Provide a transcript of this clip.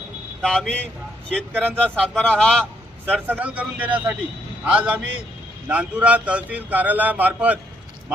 तर आम्ही शेतकऱ्यांचा सातबारा हा सरसकट करून देण्यासाठी आज आम्ही नांदुरा तहसील कार्यालयामार्फत.